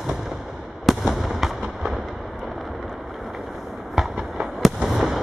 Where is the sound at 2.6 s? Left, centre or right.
Centre.